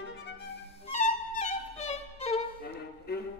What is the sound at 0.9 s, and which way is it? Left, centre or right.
Music, left.